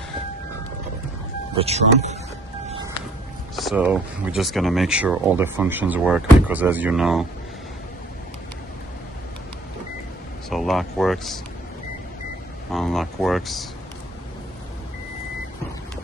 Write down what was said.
The trunk. So we're just gonna make sure all the functions work, because as you know, so lock works, unlock works.